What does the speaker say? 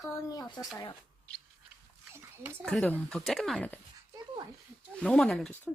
없었어요. 제가 알려드려요. 그래도 더 조금만 알려줘. 일부 알려줬잖아. 너무 많이 알려줬어.